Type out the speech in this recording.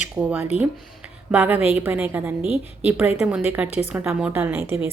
వేయించుకోవాలి. బాగా వేగిపోయినాయి కదండి. ఇప్పుడైతే ముందే కట్ చేసుకున్న టమోటాలను అయితే.